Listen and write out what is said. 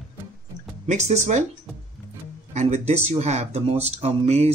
Mix this well, and with this you have the most amazing